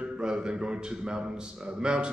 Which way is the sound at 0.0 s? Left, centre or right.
Centre.